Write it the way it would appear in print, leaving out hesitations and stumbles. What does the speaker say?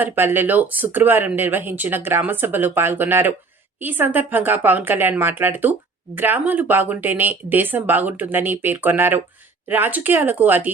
పల్లెలో శుక్రవారం నిర్వహించిన గ్రామసభలో పాల్గొన్నారు. ఈ సందర్భంగా పవన్ కళ్యాణ్ మాట్లాడుతూ గ్రామాలు బాగుంటేనే దేశం బాగుంటుందని పేర్కొన్నారు. రాజకీయాలకు.